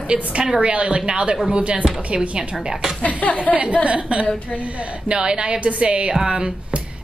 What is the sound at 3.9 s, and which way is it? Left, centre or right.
A woman's voice, right.